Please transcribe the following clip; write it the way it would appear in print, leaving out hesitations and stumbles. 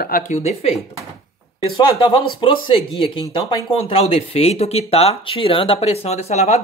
Aqui o defeito. Pessoal, então vamos prosseguir aqui então para encontrar o defeito que está tirando a pressão dessa lavadeira.